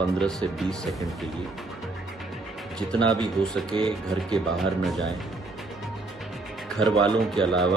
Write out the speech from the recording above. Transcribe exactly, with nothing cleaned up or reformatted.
पंद्रह से बीस सेकंड के लिए। जितना भी हो सके घर के बाहर न जाएं। घर वालों के अलावा।